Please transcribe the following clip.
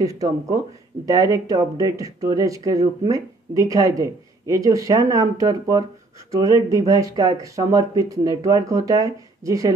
System को direct update storage के रूप में दिखाई दे। ये जो सैन आमतौर पर स्टोरेज डिवाइस का एक समर्पित नेटवर्क होता है जिसे।